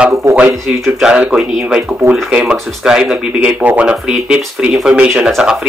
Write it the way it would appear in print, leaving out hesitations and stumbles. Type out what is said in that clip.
Bago po kayo sa YouTube channel ko, ini-invite ko po ulit kayo mag-subscribe. Nagbibigay po ako ng free tips, free information at saka free